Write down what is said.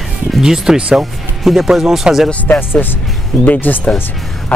Destruição, e depois vamos fazer os testes de distância.